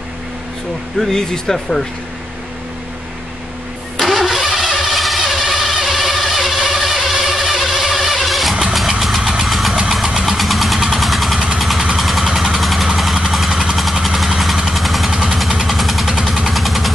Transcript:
So do the easy stuff first.